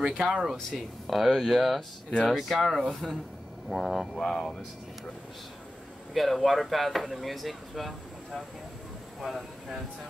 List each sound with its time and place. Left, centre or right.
0.0 s speech: centre
0.7 s speech: centre
4.2 s speech: centre
6.1 s speech: centre
9.2 s speech: centre